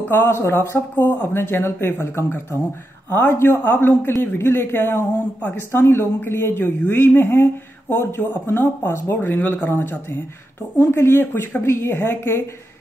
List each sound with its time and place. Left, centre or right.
0.1 s speech: left